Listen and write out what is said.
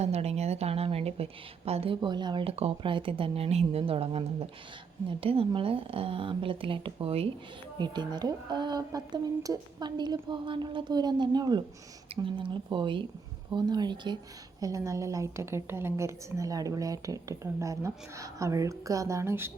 തുടങ്ങി, അത് കാണാൻ വേണ്ടി പോയി. അപ്പം അതേപോലെ അവളുടെ കോപ്രായത്തിൽ തന്നെയാണ് ഇന്നും തുടങ്ങുന്നത്. എന്നിട്ട് നമ്മൾ അമ്പലത്തിലായിട്ട് പോയി. വീട്ടിൽ നിന്നൊരു 10 മിനിറ്റ് വണ്ടിയിൽ പോകാനുള്ള ദൂരം തന്നെ ഉള്ളൂ. അങ്ങനെ ഞങ്ങൾ പോയി. പോകുന്ന വഴിക്ക് എല്ലാം നല്ല ലൈറ്റൊക്കെ ഇട്ട് അലങ്കരിച്ച് നല്ല അടിപൊളിയായിട്ട് ഇട്ടിട്ടുണ്ടായിരുന്നു. അവൾക്ക് അതാണ് ഇഷ്ടം.